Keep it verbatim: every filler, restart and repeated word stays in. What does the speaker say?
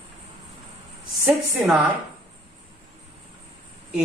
sixty-nine.